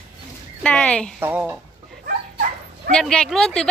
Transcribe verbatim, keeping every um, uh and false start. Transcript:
Đây. To. Nhận gạch luôn từ.